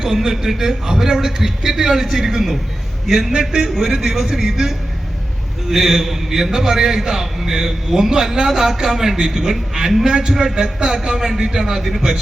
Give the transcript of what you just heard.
കൊന്നിട്ടിട്ട് അവരവിടെ ക്രിക്കറ്റ് കളിച്ചിരിക്കുന്നു. എന്നിട്ട് ഒരു ദിവസം ഇത് എന്താ പറയാ, ഇത് ഒന്നും അല്ലാതാക്കാൻ വേണ്ടിയിട്ട്, അൺനാച്ചുറൽ ഡെത്ത് ആക്കാൻ വേണ്ടിയിട്ടാണ് അതിന്.